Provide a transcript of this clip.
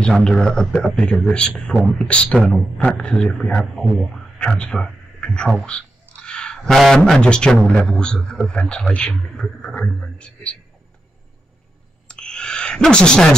Under a bigger risk from external factors if we have poor transfer controls. And just general levels of ventilation for clean rooms is important. It also stands